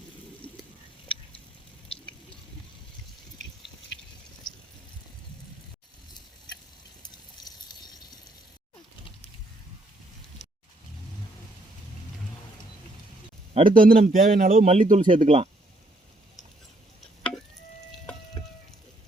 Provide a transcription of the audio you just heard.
அடுத்து வந்து நம்ம தேவையான அளவு மல்லித்தூள் சேர்த்துக்கலாம்.